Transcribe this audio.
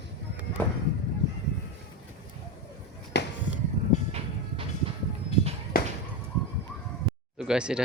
তো গাইস, এটা।